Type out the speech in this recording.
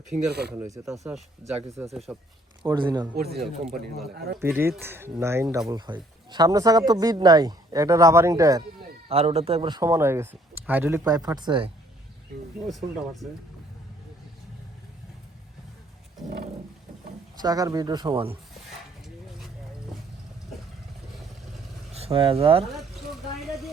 Finger পাঠানো হয়েছে, তাছাড়া যা কিছু আছে সব অরিজিনাল। অরিজিনাল কোম্পানির মাল। পিরিত 955। সামনে চাকা তো বিট নাই, একটা রাবারিং টায়ার, আর ওটা তো একবার সমান হয়ে গেছে। Hydraulic pipe ফাটছে। চাকার বিটও সমান। 6000।